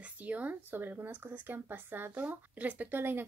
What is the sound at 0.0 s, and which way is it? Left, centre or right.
Speech, right.